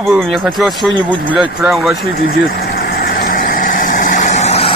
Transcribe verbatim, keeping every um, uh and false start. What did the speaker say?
Мне хотелось что-нибудь, блядь, прям вообще пиздец.